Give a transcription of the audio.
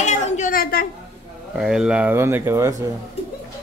Don Jonathan. ¿Dónde quedó ese?